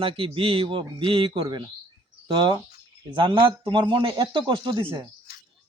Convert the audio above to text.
নাকি বিয়ে বিয়ে করবে না। তো জান্নাত তোমার মনে এত কষ্ট দিছে।